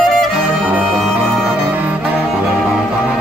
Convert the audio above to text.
Senator Jessica Stanley.